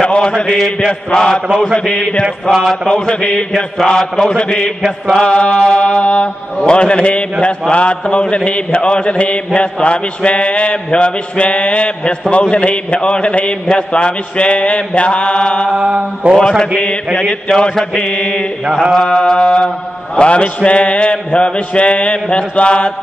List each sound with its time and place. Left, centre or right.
0.0 s mantra: centre
1.5 s mantra: centre
1.9 s mantra: left
2.4 s speech: centre
2.9 s mantra: left
4.0 s speech: centre
4.4 s mantra: left
15.7 s mantra: centre
17.3 s mantra: centre
18.7 s mantra: centre
18.9 s mantra: centre